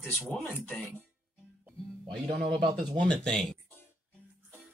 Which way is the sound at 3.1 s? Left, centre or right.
Centre.